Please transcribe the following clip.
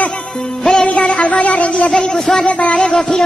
Berê wî da li Elmanya rengî ye berî ku siwar bê teyarê got pîro.